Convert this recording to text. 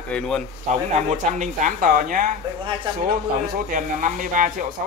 Đây luôn. Tổng là 108 tờ nhá. Tổng số tiền là 53 triệu 6.